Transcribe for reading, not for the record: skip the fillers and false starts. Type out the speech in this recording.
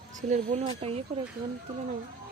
ছেলের বলুন একটা ইয়ে করে গান তুলে নাও।